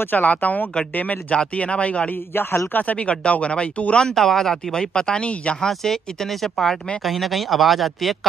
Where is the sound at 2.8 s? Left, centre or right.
Left.